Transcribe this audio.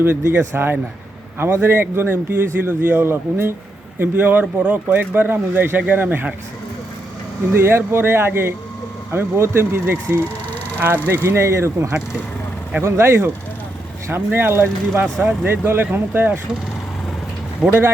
গরিবের দিকে চায় না। আমাদের একজন এমপি হয়েছিল জিয়াউল হক, উনি এমপি হওয়ার পরও কয়েকবার রামুজাইশা গ্রামে হাঁটছে, কিন্তু এরপরে আগে আমি বহুত এমপি দেখছি, আর দেখি নাই এরকম হাঁটতে। এখন যাই হোক, সামনে আল্লাহ যদি বাঁচা, যে দলে ক্ষমতায় আসুক, ভোটের।